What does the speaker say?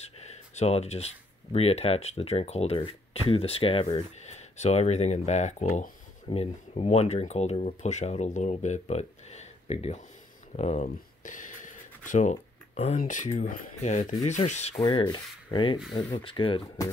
So I'll just reattach the drink holder to the scabbard. So everything in back will, I mean, one drink holder will push out a little bit, but big deal. So on to, yeah, these are squared, right? That looks good.